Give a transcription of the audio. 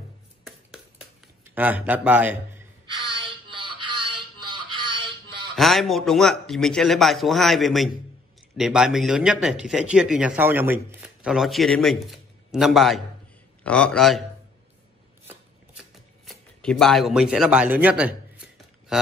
À, đặt bài 2 1 đúng không ạ? Thì mình sẽ lấy bài số 2 về mình. Để bài mình lớn nhất này thì sẽ chia từ nhà sau nhà mình, sau đó chia đến mình 5 bài. Đó, đây. Thì bài của mình sẽ là bài lớn nhất này.